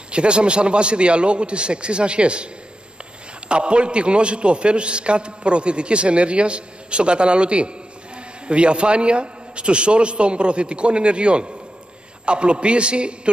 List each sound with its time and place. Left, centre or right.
0.1 s a man's voice: right